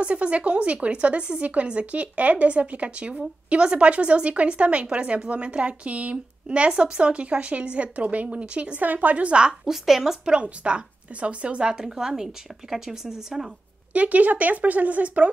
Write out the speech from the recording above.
Você fazer com os ícones. Todos esses ícones aqui é desse aplicativo. E você pode fazer os ícones também. Por exemplo, vamos entrar aqui nessa opção aqui que eu achei eles retrô bem bonitinhos. Você também pode usar os temas prontos, tá? É só você usar tranquilamente. Aplicativo sensacional. E aqui já tem as personalizações prontinhas.